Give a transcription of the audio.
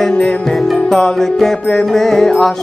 নেমে কালকে প্রেমে।